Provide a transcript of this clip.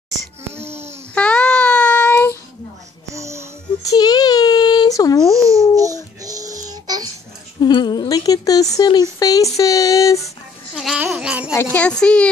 Hi. Cheese. Woo. Look at those silly faces. I can't see you.